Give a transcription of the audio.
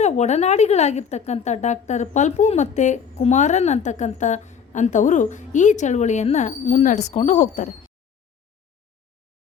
ಒಡನಾಡಿಗಳಾಗಿರ್ತಕ್ಕಂಥ doctor pulp ಮತ್ತು ಕುಮಾರನ್ ಅಂತಕ್ಕಂಥವರು ಈ ಚಳುವಳಿಯನ್ನು ಮುನ್ನಡೆಸ್ಕೊಂಡು ಹೋಗ್ತಾರೆ.